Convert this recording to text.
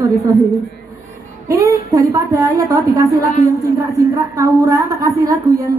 Sorry. Ini daripada ya toh dikasih lagu yang cingkrak-cingkrak tawuran, tak kasih lagu yang